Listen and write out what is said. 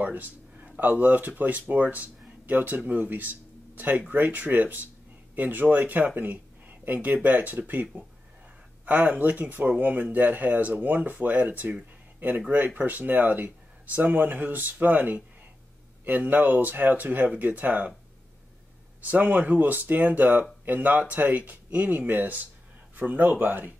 Artist. I love to play sports, go to the movies, take great trips, enjoy company, and give back to the people. I am looking for a woman that has a wonderful attitude and a great personality, someone who's funny and knows how to have a good time. Someone who will stand up and not take any mess from nobody.